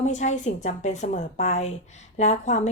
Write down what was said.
ไม่ใช่สิ่งจำเป็นเสมอไป และความไม่